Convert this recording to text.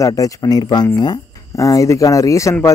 Attach பண்ணியிருப்பாங்க. இதுக்கான reason.